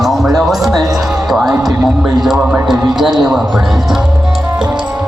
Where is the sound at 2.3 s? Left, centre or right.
Centre.